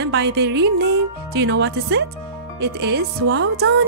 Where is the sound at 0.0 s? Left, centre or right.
Right.